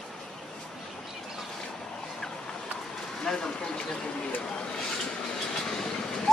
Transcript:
នៅកំពុងឈ្នះវា។